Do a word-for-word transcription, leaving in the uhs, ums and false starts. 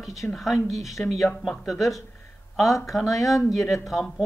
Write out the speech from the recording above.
için hangi işlemi yapmaktadır? A. Kanayan yere tampon.